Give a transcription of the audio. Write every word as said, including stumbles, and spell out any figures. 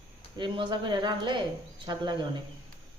এই মজা করে রানলে স্বাদ লাগে অনেক।